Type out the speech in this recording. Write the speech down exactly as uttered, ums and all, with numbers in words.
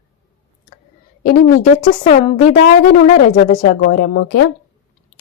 ഇനി മികച്ച സംവിധായകനുള്ള രജത ചകോരം. ഓക്കെ.